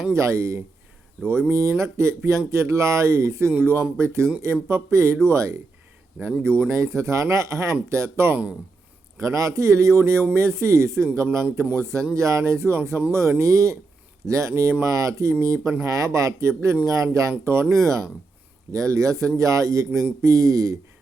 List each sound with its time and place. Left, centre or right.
0.1 s speech: right
6.7 s speech: right
9.2 s speech: right